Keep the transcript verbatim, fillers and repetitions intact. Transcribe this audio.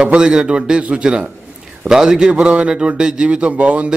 చెప్పదగినటువంటి సూచన. రాజకీయపరమైనటువంటి జీవితం బాగుంది.